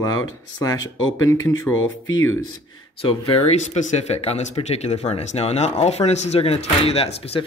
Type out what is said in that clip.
Out slash open control fuse. So very specific on this particular furnace. Now, not all furnaces are going to tell you that specific.